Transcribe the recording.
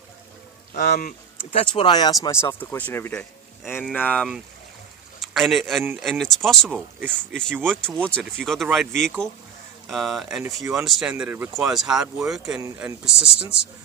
That's what I ask myself the question every day, and it's possible if you work towards it, if you got the right vehicle, and if you understand that it requires hard work and persistence.